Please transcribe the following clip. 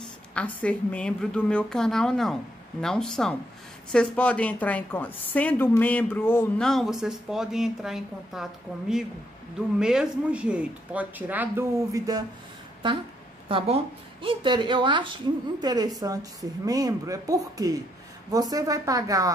A ser membro do meu canal, não. Não são. Vocês podem entrar em sendo membro ou não, vocês podem entrar em contato comigo do mesmo jeito. Pode tirar dúvida, tá? Tá bom? Eu acho interessante ser membro, é porque você vai pagar.